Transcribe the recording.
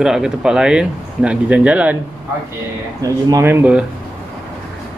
Gerak ke tempat lain, nak pergi jalan-jalan. Okey. Nak pergi rumah member.